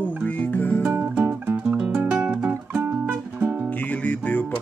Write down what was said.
Cuíca, que lhe deu pra